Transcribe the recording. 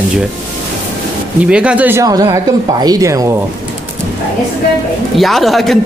觉。你别看这箱好像还更白一点哦，白是个白，压的还更。